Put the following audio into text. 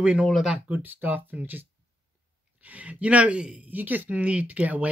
Doing all of that good stuff, and just, you know, you just need to get away.